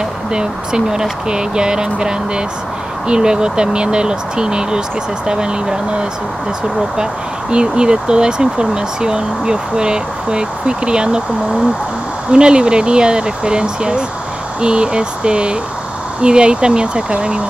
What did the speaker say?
De señoras que ya eran grandes y luego también de los teenagers que se estaban librando de su ropa y de toda esa información yo fui criando como una librería de referencias y de ahí también sacaba mi mamá.